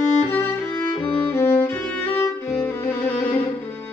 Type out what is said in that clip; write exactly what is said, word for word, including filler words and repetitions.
(no speech)